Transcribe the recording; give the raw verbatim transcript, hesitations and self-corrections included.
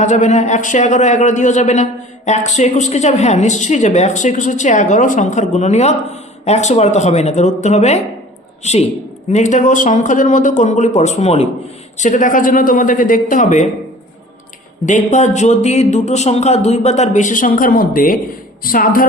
যাবে না। একশো এগারো এগারো দিয়েও যাবে না। একশো একুশকে যাবে? হ্যাঁ, নিশ্চয়ই যাবে। একশো একুশ হচ্ছে এগারো সংখ্যার গুণনীয়ক, একশো বারো তো হবে না। তার উত্তর হবে সি। নেক্সট দেখো, সংখ্যাদের মধ্যে কোনগুলি পরস্পর মৌলিক, সেটা দেখার জন্য তোমাদেরকে দেখতে হবে। দেখবা যদি দুটো সংখ্যা দুই বা তার বেশি সংখ্যার মধ্যে সাধারণ।